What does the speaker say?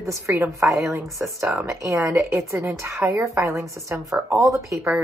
This Freedom filing system, and it's an entire filing system for all the papers.